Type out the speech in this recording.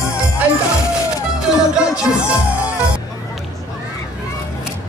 Ahí está. Cacho.